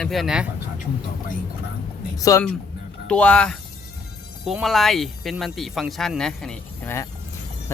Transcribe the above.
เพื่อนๆนะ ส่วนตัว พวงมาลัยเป็น multifunction นะอันนี้เห็นไหมฮะ